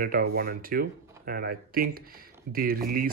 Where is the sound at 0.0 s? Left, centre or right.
Right.